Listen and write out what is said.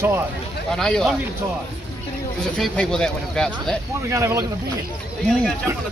Tired. I know you are. I'm getting tired. There's a few people that would have vouched for that. Why don't we go and have a look at the beer?